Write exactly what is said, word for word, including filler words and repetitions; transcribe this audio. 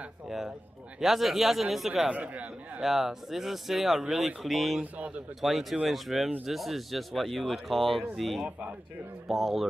Yeah. He has a, he has an Instagram. Yeah, so this is sitting on really clean twenty-two inch rims. This is just what you would call the baller.